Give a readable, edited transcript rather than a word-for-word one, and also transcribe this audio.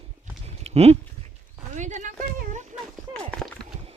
હમ. અમે તો ન કરીએ, હરખમાં જ છે.